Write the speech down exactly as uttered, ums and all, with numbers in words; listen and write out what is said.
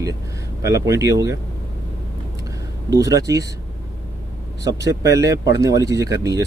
लिए। पहला पॉइंट ये हो गया। दूसरा चीज़, सबसे पहले पढ़ने वाली चीज़ें करनी है।